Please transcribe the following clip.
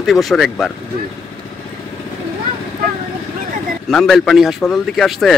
প্রতি বছর একবার। নান্দাইল পানি হাসপাতাল থেকে আসছে?